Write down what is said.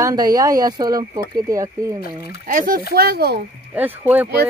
Ya solo un poquito de aquí. Eso es fuego. Es fuego, pues.